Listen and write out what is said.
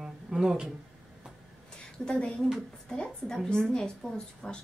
многим. Ну тогда я не буду повторяться, да, присоединяюсь полностью к вашим.